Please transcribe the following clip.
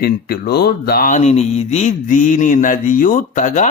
దానిని ఇది దీని నదియు తగ.